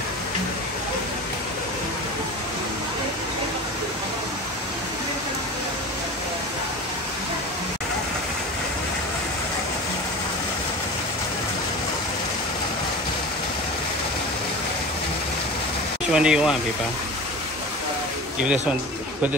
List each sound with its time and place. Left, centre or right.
16.1 s speech: centre
18.4 s speech: centre